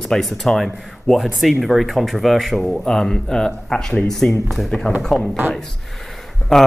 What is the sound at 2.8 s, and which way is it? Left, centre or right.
Speech, centre.